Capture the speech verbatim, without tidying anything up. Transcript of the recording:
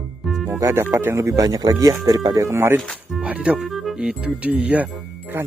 Semoga dapat yang lebih banyak lagi ya daripada yang kemarin. Wadidaw, itu dia.